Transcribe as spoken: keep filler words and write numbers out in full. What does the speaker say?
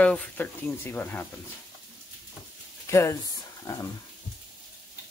For thirteen, see what happens. Because, um,